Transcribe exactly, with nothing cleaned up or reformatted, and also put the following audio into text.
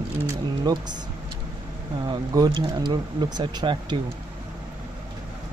Looks uh, good and lo- looks attractive.